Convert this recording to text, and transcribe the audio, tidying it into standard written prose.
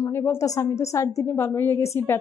উনি বলতেছে আমি তো 4 দিনে ভালো হয়ে গেছি।